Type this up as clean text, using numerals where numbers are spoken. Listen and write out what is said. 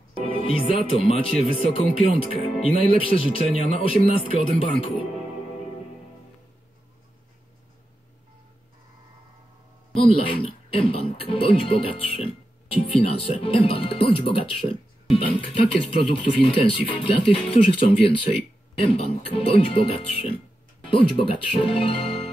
I za to macie wysoką piątkę i najlepsze życzenia na 18 od mBanku. Online. mBank. Bądź bogatszy. Finanse. mBank. Bądź bogatszy. mBank. Pakiet produktów Intensive dla tych, którzy chcą więcej. mBank. Bądź bogatszy. Bądź bogatszy.